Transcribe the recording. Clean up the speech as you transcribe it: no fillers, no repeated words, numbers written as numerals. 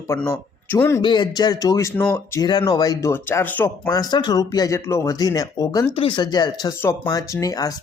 જૂન 2024નો જીરાનો વાયદો 465 રૂપિયા જેટલો વધીને 29,605ની આસપાસ.